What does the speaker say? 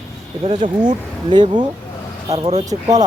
এবারে হচ্ছে হুট, লেবু, তারপরে হচ্ছে কলা।